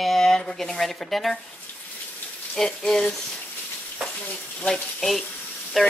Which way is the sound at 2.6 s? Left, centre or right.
Centre.